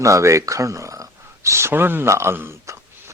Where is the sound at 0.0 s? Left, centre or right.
Right.